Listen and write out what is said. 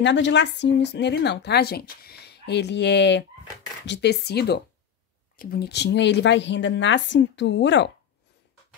Nada de lacinho nele não, tá, gente? Ele é de tecido, ó. Que bonitinho. Aí ele vai renda na cintura, ó.